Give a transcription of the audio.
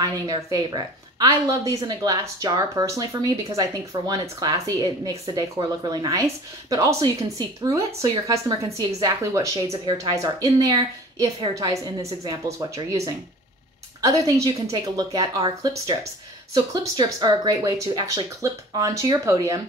Finding their favorite. I love these in a glass jar personally for me because I think for one, it's classy. It makes the decor look really nice, but also you can see through it so your customer can see exactly what shades of hair ties are in there, if hair ties in this example is what you're using. Other things you can take a look at are clip strips. So clip strips are a great way to actually clip onto your podium.